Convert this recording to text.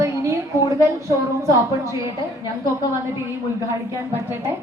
ഇനിയും കൂടുതൽ showrooms open ചെയ്യട്ടെ, ഞങ്ങൾക്കൊക്കെ വന്നിട്ട് ഇനിയും ഉദ്ഘാടിക്കാൻ പറ്റട്ടെ.